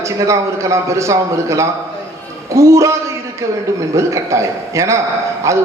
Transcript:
சின்னதாகவும் இருக்கலாம், பெருசாகவும் இருக்கலாம், கூராக இருக்க வேண்டும் என்பது கட்டாயம். ஏன்னா அது